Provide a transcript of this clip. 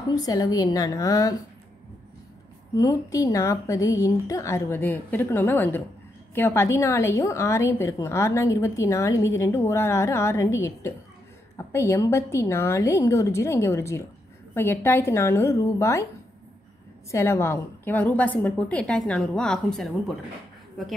ஆகும் செலவு என்னன்னா 140 இன்ட்டு 60 பெருக்கணும்னா வந்துடும். ஓகேவா? 14ஐயும் 6ஐயும் பெருக்குங்க. 6 4 24, மீதி 2, 1 6 6, 6 2 8. அப்போ 84, இங்கே ஒரு 0, இங்கே ஒரு 0. இப்போ 8400 ரூபாய் செலவாகும். ஓகேவா? ரூபாய் சிம்பிள் போட்டு 8400 ரூபா ஆகும் செலவுன்னு போட்டுருங்க. ஓகே.